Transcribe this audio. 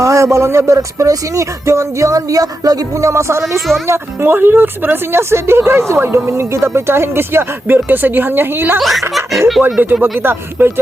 Balonnya berekspresi nih. Jangan-jangan dia lagi punya masalah nih suamnya. Wah, ini ekspresinya sedih guys. Wah, mending kita pecahin guys ya, biar kesedihannya hilang. Wah, coba kita.